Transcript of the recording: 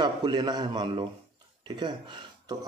आपको लेना है मान लो, ठीक है, तो।